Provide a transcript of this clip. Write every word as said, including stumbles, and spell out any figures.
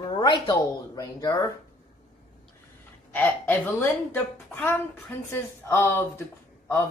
Right, old ranger. E- Evelyn, the crown princess of the of.